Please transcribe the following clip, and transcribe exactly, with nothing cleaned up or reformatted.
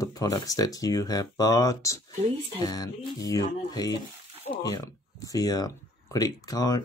The products that you have bought and you paid, you know, via credit card.